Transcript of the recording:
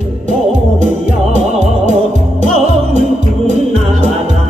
봄이여.